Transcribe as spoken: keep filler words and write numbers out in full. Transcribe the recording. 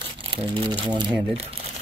Can do this one-handed.